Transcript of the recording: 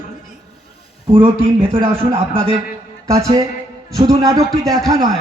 পুরো টিম ভেতরে আসুন। আপনাদের কাছে শুধু নাটকটি দেখা নয়।